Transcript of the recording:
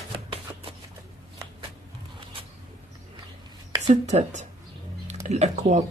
6 الأكواب.